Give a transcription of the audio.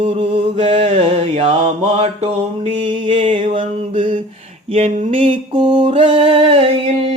யாமாட்டோம் நீயே வந்து எண்ணி கூற.